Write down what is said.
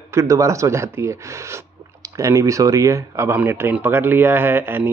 फिर दोबारा सो जाती है। एनी भी सो रही है। अब हमने ट्रेन पकड़ लिया है। एनी।